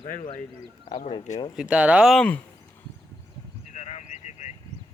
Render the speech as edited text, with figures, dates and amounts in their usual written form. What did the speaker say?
આપણે છે હો. સીતારામ.